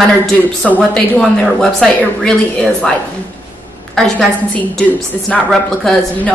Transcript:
Dupes. So what they do on their website, it really is like, as you guys can see, dupes. It's not replicas.